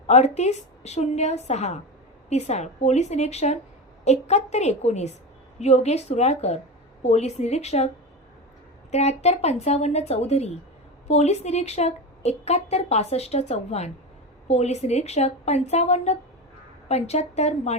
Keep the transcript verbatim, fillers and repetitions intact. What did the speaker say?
अडतीस शून्य सहा पिसाळ, पोलीस निरीक्षक एकाहत्तर एकोणीस योगेश सुराळकर, पोलीस निरीक्षक त्र्याहत्तर पंचावन्न चौधरी, पोलीस निरीक्षक एकाहत्तर पासष्ट चव्हाण, पोलीस निरीक्षक पंचावन्न पंच्याहत्तर.